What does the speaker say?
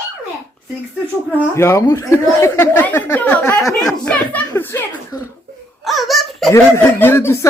Seninkisi de çok rahat. Yağmur. Ben yatıyorum. Ben buraya düşersem düşerim. Yere düşsen.